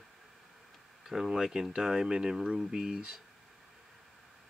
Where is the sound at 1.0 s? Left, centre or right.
Centre.